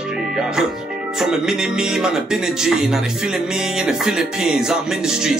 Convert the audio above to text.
From a mini me, man, I've been a G. Now they feeling me in the Philippines. I'm in the streets.